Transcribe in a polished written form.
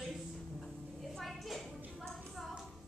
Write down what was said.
If I did, would you let him go?